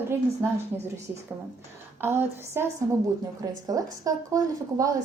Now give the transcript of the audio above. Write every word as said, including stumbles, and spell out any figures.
Рівнозначні з російськими. А от вся самобутня українська лексика кваліфікувалася.